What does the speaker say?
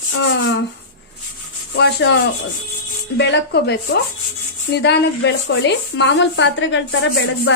Wash ಬೆಳಕ್ಕೋಬೇಕು. ನಿಧಾನಕ್ಕೆ ಬೆಳ್ಕೊಳ್ಳಿ, ಮಾಮೂಲು ಪಾತ್ರೆಗಳ ತರ ಬೆಳಗ್ಬಾರ್ದು.